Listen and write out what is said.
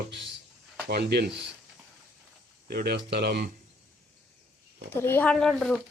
പാണ്ഡ്യൻസ്. എവിടെയാ സ്ഥലം? 300.